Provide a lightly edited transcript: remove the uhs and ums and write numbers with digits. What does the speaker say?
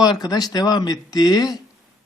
Arkadaş devam etti.